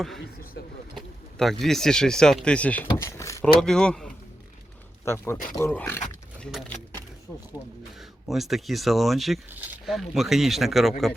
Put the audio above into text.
Так, 260 тисяч пробігу. Так, ось такий салончик. Механічна коробка.